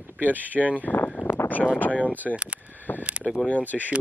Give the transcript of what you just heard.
Pierścień przełączający, regulujący siłę.